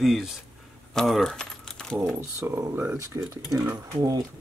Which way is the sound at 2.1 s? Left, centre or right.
Right.